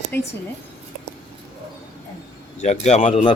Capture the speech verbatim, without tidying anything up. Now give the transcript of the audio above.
একটাই ছেলে। যাকগে, আমার ওনার।